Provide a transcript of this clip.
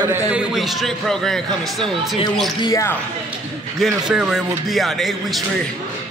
That 8-week street program coming soon, too. It will be out. The end of February, it will be out. The 8 weeks straight.